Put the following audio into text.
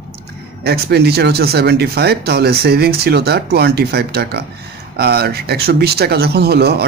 Expenditure হচ্ছে 75, তাহলে savings ছিল তার 25 টাকা। আর 120 টাকা যখন হলো,